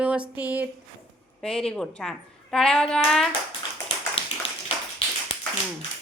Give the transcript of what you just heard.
व्यवस्थित. Very good, छान. टाळ्या वाजवा.